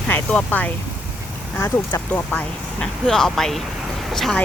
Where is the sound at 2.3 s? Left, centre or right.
Centre.